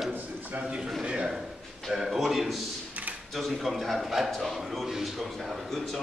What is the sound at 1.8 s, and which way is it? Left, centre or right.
A man's voice, centre.